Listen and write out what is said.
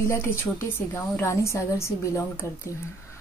जिला के छोटे से गांव रानी सागर से बिलोंग करती हूँ।